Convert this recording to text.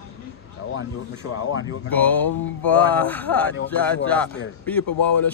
I want you to show, I want you to Bomba, ja, ja. People want to.